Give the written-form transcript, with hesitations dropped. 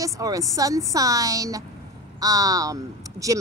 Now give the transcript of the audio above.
Or a sun sign Gemini.